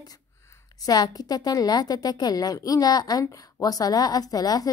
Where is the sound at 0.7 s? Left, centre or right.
Left.